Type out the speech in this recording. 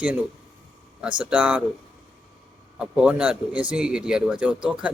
တို့ star တို့ bonus တို့ in-swing ATR တို့ကကျွန်တော်သော့ခတ်။